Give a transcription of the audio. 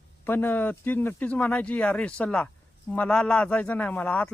पण ती नटीच म्हणायची या रेसलला, मला लाजायचं नाही, मला आत.